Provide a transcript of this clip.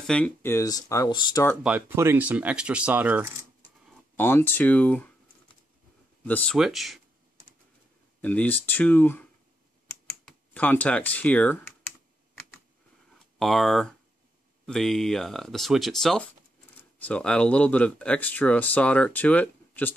Thing is, I will start by putting some extra solder onto the switch, and these two contacts here are the switch itself. So add a little bit of extra solder to it, just